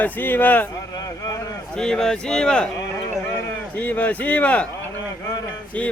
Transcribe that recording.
Shiva Shiva Shiva Shiva Shiva.